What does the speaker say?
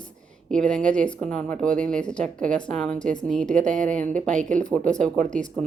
ఈ విధంగా చేసుకున్నాం అనమాట. ఉదయం లేచి చక్కగా స్నానం చేసి నీట్గా తయారయ్యండి. పైకి వెళ్ళి ఫొటోస్ అవి కూడా తీసుకున్నాం.